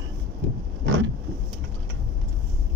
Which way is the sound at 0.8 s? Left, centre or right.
Right.